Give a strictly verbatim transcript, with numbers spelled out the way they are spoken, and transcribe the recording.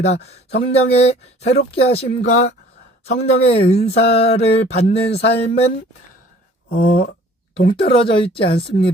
성령의 새롭게 하심과 성령의 은사를 받는 삶은 어, 동떨어져 있지 않습니다.